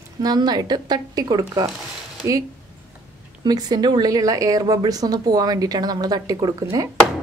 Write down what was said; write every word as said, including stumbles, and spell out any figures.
നന്നായിട്ട് തട്ടി കൊടുക്കുക. ഈ മിക്സിന്റെ ഉള്ളിലുള്ള എയർ ബബിൾസ് ഒന്ന് പോകാൻ വേണ്ടിയിട്ടാണ് നമ്മൾ തട്ടി കൊടുക്കുന്നത്.